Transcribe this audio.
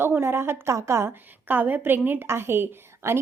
होणार आहात काका, काव्या प्रेग्नेंट आहे आणि.